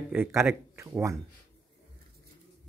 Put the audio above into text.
A correct one.